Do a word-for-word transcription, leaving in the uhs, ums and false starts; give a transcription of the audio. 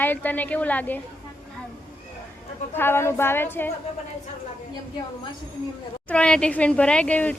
તને કેવું લાગે? ખાવાનું ભાવે છે? ત્રણે ટિફિન ભરાઈ ગયું.